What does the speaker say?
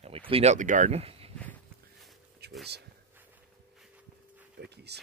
And we cleaned out the garden, which was Becky's.